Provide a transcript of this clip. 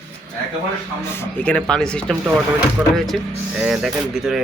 একেবারে সামনাসামনি। এখানে পানি সিস্টেমটা অটোমেটিক করা হয়েছে। দেখেন ভিতরে।